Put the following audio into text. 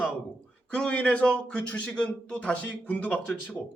나오고 그로 인해서 그 주식은 또 다시 곤두박질 치고.